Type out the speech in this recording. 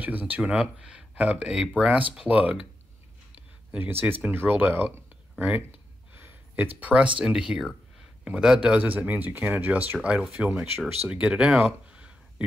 2002 and up have a brass plug. As you can see, it's been drilled out, right? It's pressed into here. And what that does is it means you can't adjust your idle fuel mixture. So to get it out, you